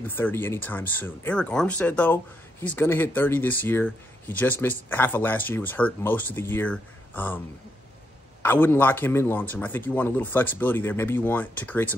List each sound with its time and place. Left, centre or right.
0.0 s speech: centre